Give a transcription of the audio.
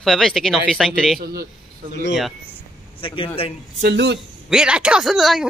Whoever is taking North East Line today. Salute. Salute. Yeah. Second time. Salute. Wait, I cannot salute.